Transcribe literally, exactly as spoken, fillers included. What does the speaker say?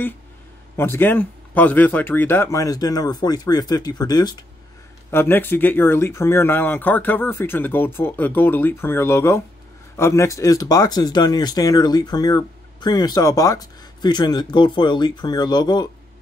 Once again, pause the video if you'd like to read that. Mine is D I N number forty-three of fifty produced. Up next, you get your Elite Premier nylon card cover featuring the gold, uh, gold Elite Premier logo. Up next is the box, and it's done in your standard Elite Premier premium style box featuring the gold foil Elite Premier logo.